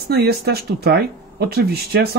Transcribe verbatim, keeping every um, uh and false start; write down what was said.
Jest też tutaj, oczywiście są